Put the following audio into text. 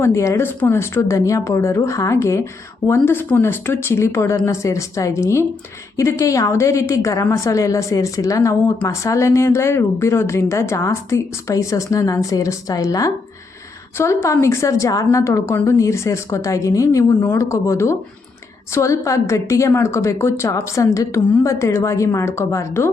ಒಂದು 2 ಸ್ಪೂನಷ್ಟು ಧನಿಯಾ ಪೌಡರು ಹಾಗೆ 1 ಸ್ಪೂನಷ್ಟು ಚಿಲ್ಲಿ ಪೌಡರ್ನ ಸೇರಿಸ್ತಾ ಇದ್ದೀನಿ. ಇದಕ್ಕೆ ಯಾವುದೇ ರೀತಿ ಗರಂ ಮಸಾಲೆ ಎಲ್ಲ ಸೇರಿಸಿಲ್ಲ. ನಾವು ಮಸಾಲೆನಲ್ಲೇ ರುಬ್ಬಿರೋದ್ರಿಂದ ಜಾಸ್ತಿ ಸ್ಪೈಸಸ್ನ ನಾನು ಸೇರಿಸ್ತಾ ಇಲ್ಲ. ಸ್ವಲ್ಪ ಮಿಕ್ಸರ್ ಜಾರ್ನ ತೊಳ್ಕೊಂಡು ನೀರು ಸೇರಿಸ್ಕೊತಾ ಇದ್ದೀನಿ. ನೀವು ನೋಡ್ಕೋಬೋದು, ಸ್ವಲ್ಪ ಗಟ್ಟಿಗೆ ಮಾಡ್ಕೋಬೇಕು. ಚಾಪ್ಸ್ ಅಂದರೆ ತುಂಬ ತೆಳುವಾಗಿ ಮಾಡ್ಕೋಬಾರ್ದು.